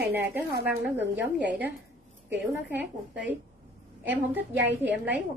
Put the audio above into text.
Này nè, cái hoa văn nó gần giống vậy đó, kiểu nó khác một tí. Em không thích dây thì em lấy một.